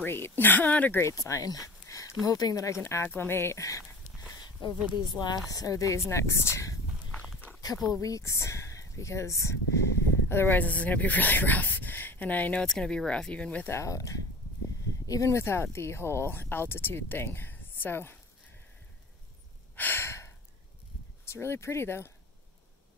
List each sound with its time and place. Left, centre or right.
0.0 s speech: left
1.0 s speech: left
1.5 s a sound: left
2.2 s speech: left
2.8 s speech: left
5.0 s speech: left
5.5 s a woman's voice: left
5.9 s speech: left
7.9 s speech: left
10.6 s speech: left
12.6 s speech: centre
13.7 s speech: left
19.7 s a sound: left
21.3 s speech: left